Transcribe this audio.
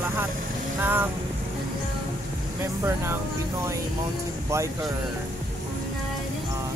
Lahat ng member ng Pinoy Mountain Biker.